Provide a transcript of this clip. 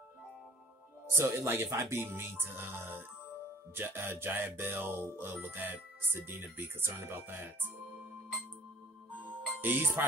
So, like, if I be mean to Diabell, would that Sedina be concerned about that? He's probably